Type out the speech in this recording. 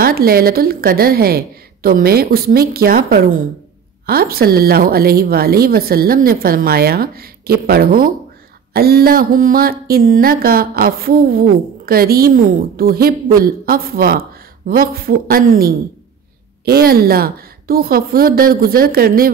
रात लैलतुल कदर है तो मैं उसमें क्या पढ़ूं? आप सल्लल्लाहु अलैहि वसल्लम ने फरमाया कि पढ़ो, अल्लाहुम्मा इन्नका अफ़ुव्वु करीमु तुहिब्बुल अफ़वा वक़्फ़ु अन्नी। ए अल्लाह, तू गफ़ूर दरगुज़र करने।